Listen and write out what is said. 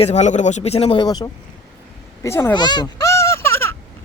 ঠিক আছে, ভালো করে বসো, পিছনে হয়ে বসো, পিছনে হয়ে বসো।